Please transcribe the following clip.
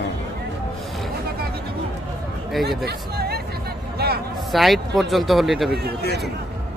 এই যে দেখছি 60 পর্যন্ত হলে এটা বিক্রি করতে।